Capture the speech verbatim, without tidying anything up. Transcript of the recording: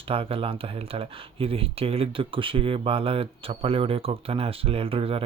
ಆಗಲ್ಲ ಅಂತ ಹೇಳ್ತಾಳೆ. ಇದು ಕೇಳಿದ್ದು ಖುಷಿಗೆ ಬಾಲ ಚಪ್ಪಾಳೆ ಹೊಡೆಯೋಕೆ ಹೋಗ್ತಾನೆ. ಅಷ್ಟರಲ್ಲಿ ಎಲ್ಲರೂ ಇದ್ದಾರೆ.